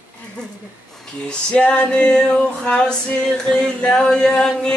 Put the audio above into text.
ᑭᓯᐊᓂ ᐅᖃᐅᓯᕆᓚᐅᔭᖏ.